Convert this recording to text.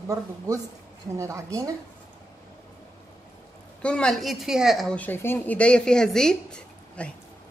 برضو جزء من العجينة، طول ما الايد فيها اهو، شايفين ايديا فيها زيت اهي.